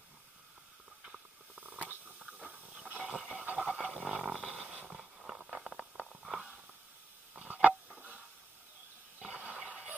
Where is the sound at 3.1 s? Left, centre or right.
Centre.